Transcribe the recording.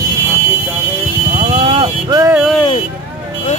Hafiz Javed.